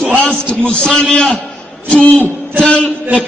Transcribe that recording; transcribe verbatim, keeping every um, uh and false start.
To ask Musalia to tell the